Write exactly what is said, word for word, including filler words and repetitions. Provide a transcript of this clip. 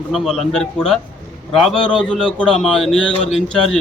వాళ్ళందరికీ కూడా రాబోయే రోజుల్లో కూడా మా నియోజకవర్గ ఇన్ఛార్జి.